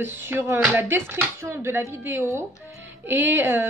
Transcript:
Sur la description de la vidéo et